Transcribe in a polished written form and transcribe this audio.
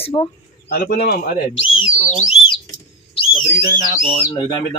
Mo? Ano po na, ma'am? Ano, Pro. Sa breeder na ako, nagagamit na.